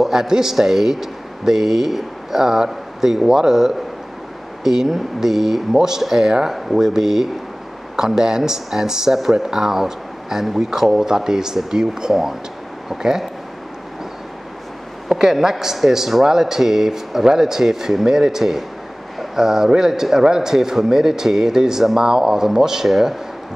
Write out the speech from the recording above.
At this stage, the water in the moist air will be condensed and separate out, and we call that is the dew point. Okay. Okay, next is relative humidity. Relative humidity, this is the amount of the moisture.